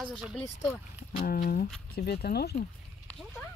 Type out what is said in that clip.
Сразу же блисто. Тебе это нужно? Ну да.